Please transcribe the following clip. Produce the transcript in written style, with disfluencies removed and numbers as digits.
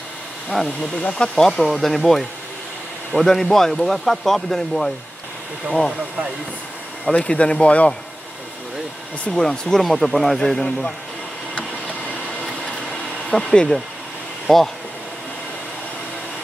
Mano, o motor vai ficar top, ô Danny Boy. Ô Danny Boy, o bagulho vai ficar top, Danny Boy. Ó. Olha aqui, Danny Boy, ó. Vai segurando, segura o motor pra nós aí, Danny Boy. Fica pega. Ó.